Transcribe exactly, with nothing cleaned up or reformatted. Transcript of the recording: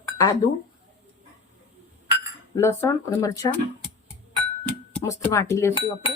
આદુ, લસણ અને મરચાં મસ્ત વાટી લેશું આપણે.